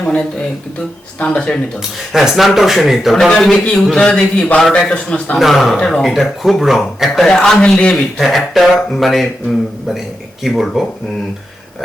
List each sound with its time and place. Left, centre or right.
0.0 s a man's voice: centre
2.1 s a man's voice: centre
3.9 s a man's voice: centre
5.4 s a man's voice: centre
5.7 s a man's voice: centre
6.0 s a man's voice: centre
7.3 s a man's voice: centre
7.6 s a man's voice: left
8.2 s a man's voice: centre